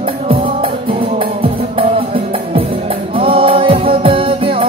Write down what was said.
يا حبابي.